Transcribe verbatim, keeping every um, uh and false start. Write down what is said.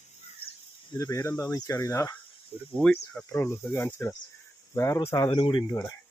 ഇതിന്റെ പേരെന്താണെന്ന് എനിക്കറിയില്ല. ഒരു പൂവ് അത്രേ ഉള്ളൂ. അത് കാണിച്ചു തരാം. വേറൊരു സാധനം കൂടി ഉണ്ട് ഇവിടെ.